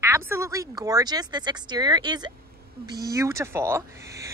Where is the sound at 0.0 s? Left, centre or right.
Centre.